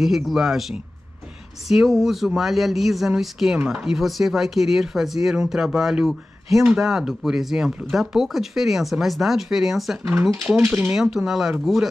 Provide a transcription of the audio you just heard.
Regulagem. Se eu uso malha lisa no esquema e você vai querer fazer um trabalho rendado, por exemplo, dá pouca diferença, mas dá diferença no comprimento, na largura.